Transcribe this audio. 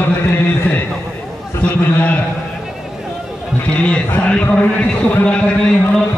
करते दिल से शुक्रगुजार। तो चलिए सारी फॉर्मेलिटीज को पूरा करके हम लोग।